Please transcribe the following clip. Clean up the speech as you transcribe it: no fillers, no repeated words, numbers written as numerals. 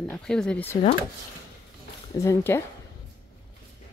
Après, vous avez ceux-là. Zenke.